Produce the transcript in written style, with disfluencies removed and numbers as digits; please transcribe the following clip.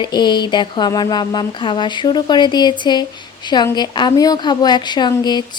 এই দেখো আমার মাম্মাম খাওয়া শুরু করে দিয়েছে, সঙ্গে আমিও খাবো একসঙ্গে।